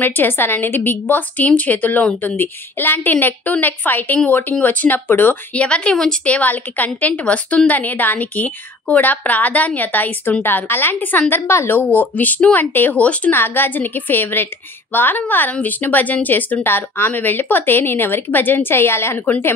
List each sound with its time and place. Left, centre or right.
0.0 s speech: left
11.8 s speech: left